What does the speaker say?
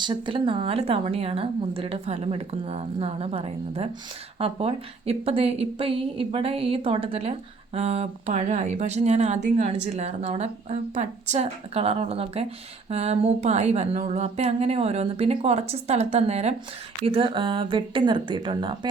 വർഷത്തിൽ 4 തവണയാണ് മുന്തിരിയുടെ ഫലം എടുക്കുന്നതെന്നാണ് പറയുന്നത്. അപ്പോൾ ഇപ്പം ഇവിടെ ഈ തോട്ടത്തിൽ പഴമായി. പക്ഷെ ഞാൻ ആദ്യം കാണിച്ചില്ലായിരുന്നു. അവിടെ പച്ച കളറുള്ളതൊക്കെ മൂപ്പായി വരണുള്ളൂ. അപ്പം അങ്ങനെ ഓരോന്ന് പിന്നെ കുറച്ച് സ്ഥലത്ത് അന്നേരം ഇത് വെട്ടി നിർത്തിയിട്ടുണ്ട്. അപ്പം.